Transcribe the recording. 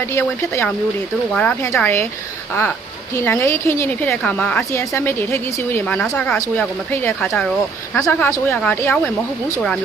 တရားဝင်ဖြစ်တဲ့အောင်မျိုးတွေသူတို့ဝါဒဖြန့်ကြတယ်။အာဒီနိုင်ငံရေးခင်းကျင်းတွေဖြစ်တဲ့အခါမှာ ASEAN Summit တွေထိပ်သီးစည်းဝေးတွေမှာ NASA ကအစိုးရကိုမဖိတ်တဲ့အခါကျတော့ NASA ကအစိုးရကတရားဝင်မဟုတ်ဘူးဆိုတာမျိုး။